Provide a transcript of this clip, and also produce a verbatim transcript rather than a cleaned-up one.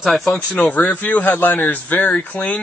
Multifunctional rear view, headliner is very clean.